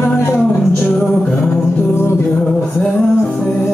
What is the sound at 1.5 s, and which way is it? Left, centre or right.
Music, left.